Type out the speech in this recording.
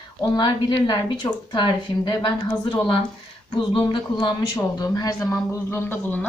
Onlar bilirler, birçok tarifimde ben hazır olan, buzluğumda kullanmış olduğum, her zaman buzluğumda bulunan